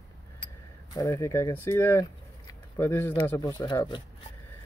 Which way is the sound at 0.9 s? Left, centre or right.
Centre.